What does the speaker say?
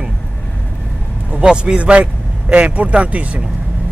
O vosso feedback é importantíssimo.